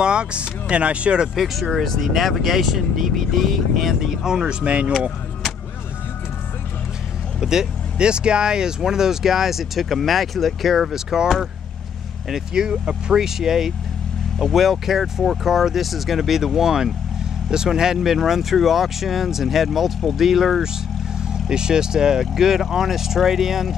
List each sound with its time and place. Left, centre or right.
0.0 s speech: right
1.4 s speech: centre; by 4.9 s right
7.3 s speech: centre
12.5 s speech: centre
21.3 s speech: centre